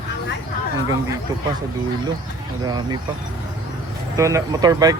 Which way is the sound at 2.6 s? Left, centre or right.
Centre.